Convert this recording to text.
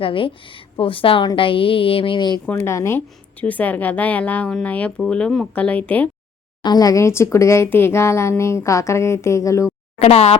అవే పూస్తూ ఉంటాయి ఏమీ వేయకుండానే. చూసారు కదా ఎలా ఉన్నాయో పూలు మొక్కలు అయితే. అలాగే చిక్కుడుకాయ తీగ, అలానే కాకరకాయ తీగలు అక్కడ.